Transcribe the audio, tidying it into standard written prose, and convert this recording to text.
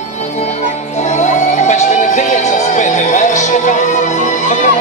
Бачите, не вдається збити вершника.